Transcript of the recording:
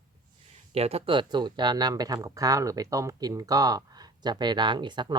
เดี๋ยวถ้าเกิดสุจะนำไปทำกับข้าวหรือไปต้มกินก็จะไปล้างอีกสักหน่อย